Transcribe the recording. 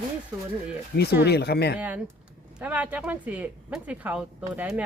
มีศูนย์อีก มีศูนย์นี่เหรอครับแม่ แม่นแต่ว่าจักมันสิเข้าตัวใดแม่